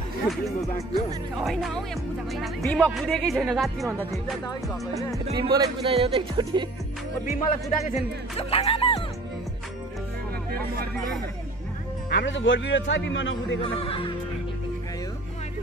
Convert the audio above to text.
बिम्ब कुदेकै छैन साथी भन्दा चाहिँ। बिम्बलाई कुदायो त एकचोटि। बिम्बलाई कुदाएकै छैन। हाम्रो चाहिँ घोर विरोध छ बिम्ब नकुदेकोमा।